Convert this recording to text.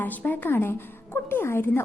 Flash back ആണ്. കുട്ടിയായിരുന്ന.